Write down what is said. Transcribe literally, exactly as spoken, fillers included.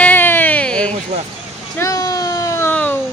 Hey! Everyone's left. No!